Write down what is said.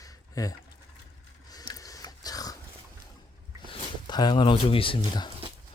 예. 참 다양한 어종이 있습니다.